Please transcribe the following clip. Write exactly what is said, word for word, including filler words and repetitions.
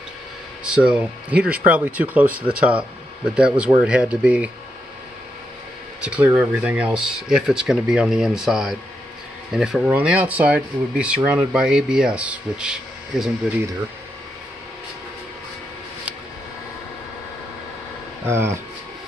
So heater's probably too close to the top, but that was where it had to be to clear everything else if it's gonna be on the inside. And if it were on the outside, it would be surrounded by A B S, which isn't good either. Uh,